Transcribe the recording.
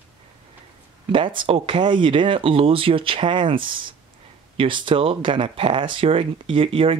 That's okay, you didn't lose your chance. You're still gonna pass your